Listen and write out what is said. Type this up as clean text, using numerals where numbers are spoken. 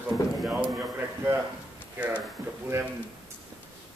Allà on jo crec que podem.